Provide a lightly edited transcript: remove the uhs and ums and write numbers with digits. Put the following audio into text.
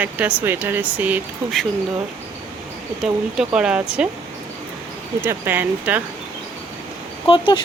একটা সোয়েটারের সেট, খুব সুন্দর। এটা উল্টো করা আছে। এটা প্যান্টটা কত।